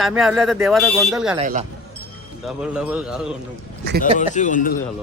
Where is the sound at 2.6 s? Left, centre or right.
Centre.